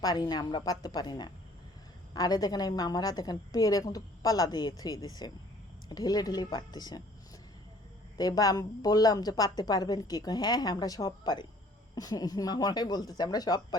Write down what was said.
পারি না, আমরা পারতে পারি না। আরে দেখেন এই মামারা দেখেন পেরে কিন্তু পালা দিয়ে থুয়ে দিছে, ঢেলে ঢেলে পারতেছে। তো এবার বললাম যে পারতে পারবেন কি? হ্যাঁ হ্যাঁ আমরা সব পারি। মামারাই বলতেছে আমরা সব পারি।